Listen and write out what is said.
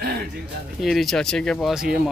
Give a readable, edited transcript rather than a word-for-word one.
ये चाचे के पास ये।